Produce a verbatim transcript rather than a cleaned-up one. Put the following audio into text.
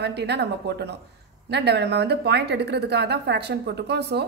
செவன்டீனாக நம்ம போட்டணும். ஏன்னா நம்ம வந்து பாயிண்ட் எடுக்கிறதுக்காக தான் ஃப்ராக்ஷன் போட்டிருக்கோம். ஸோ.